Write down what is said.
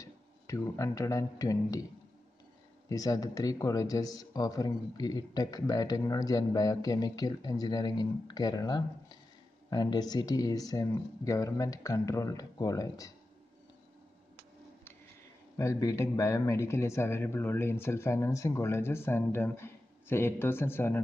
220. These are the three colleges offering BTech Biotechnology and Biochemical Engineering in Kerala, and SCT is a government controlled college. While BTech Biomedical is available only in self-financing colleges, and say 8,700.